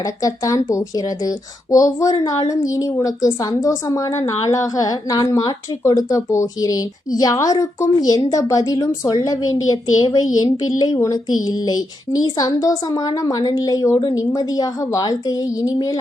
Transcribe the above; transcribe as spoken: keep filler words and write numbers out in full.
நடக்கத்தான் போகிறது. ஒவ்வொரு நாளும் இனி உனக்கு சந்தோஷமான நாளாக நான் மாற்றிக் கொடுக்க போகிறேன். யாருக்கும் எந்த பதிலும் சொல்ல வேண்டிய தேவை என் பிள்ளை உனக்கு இல்லை. நீ சந்தோஷமான மனநிலையோடு நிம்மதியாக வாழ்க்கையை இனிமேல்.